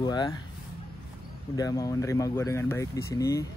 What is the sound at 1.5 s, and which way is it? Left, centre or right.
Speech, centre.